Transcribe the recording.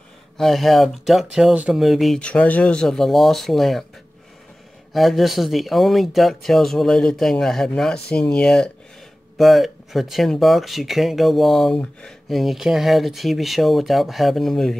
I have DuckTales the movie, Treasures of the Lost Lamp. This is the only DuckTales related thing I have not seen yet, but for 10 bucks you can't go wrong, and you can't have a TV show without having a movie.